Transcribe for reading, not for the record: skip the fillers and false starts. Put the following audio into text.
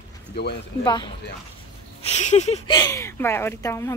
Yo voy a enseñar cómo se llama. Vaya, ahorita vamos a